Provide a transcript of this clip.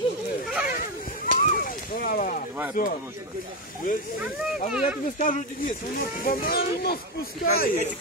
Все. Але я тобі скажу, Денис, воно помалу спускає.